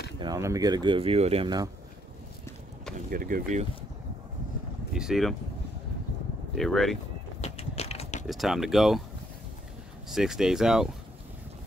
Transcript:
You know, let me get a good view of them now. Let me get a good view. You see them? They're ready. It's time to go. 6 days out.